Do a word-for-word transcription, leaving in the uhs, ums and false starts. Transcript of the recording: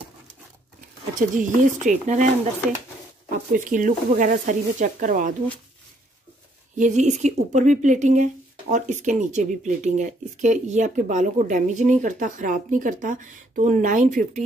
अच्छा जी, ये स्ट्रेटनर है अंदर से, आपको इसकी लुक वगैरह सारी मैं चेक करवा दूँ। ये जी इसके ऊपर भी प्लेटिंग है और इसके नीचे भी प्लेटिंग है। इसके ये आपके बालों को डैमेज नहीं करता, ख़राब नहीं करता। तो नाइन फिफ्टी।